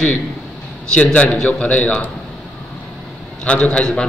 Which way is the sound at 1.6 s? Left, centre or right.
Left.